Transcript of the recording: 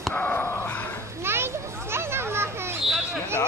Nein, du musst schneller machen. Schneller?